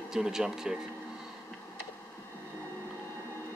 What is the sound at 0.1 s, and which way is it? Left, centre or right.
Speech, centre.